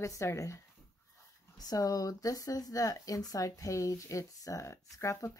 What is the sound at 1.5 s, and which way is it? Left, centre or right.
Speech, left.